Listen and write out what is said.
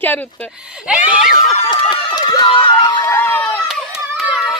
Chiarut.